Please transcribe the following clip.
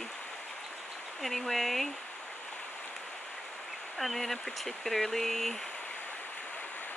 Anyway, I'm in a particularly